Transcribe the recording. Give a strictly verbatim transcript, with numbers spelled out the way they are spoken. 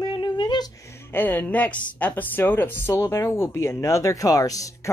Brand new videos. And the next episode of Solo Battle will be another car. Car.